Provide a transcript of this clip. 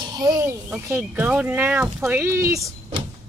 Okay. Okay, go now, please.